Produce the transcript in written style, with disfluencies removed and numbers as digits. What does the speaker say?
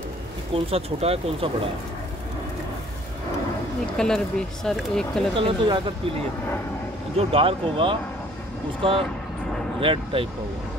कि कौन सा छोटा है कौन सा बड़ा है। ये कलर भी सर एक कलर कलर तो ज़्यादातर पीली है, जो डार्क होगा उसका रेड टाइप का होगा।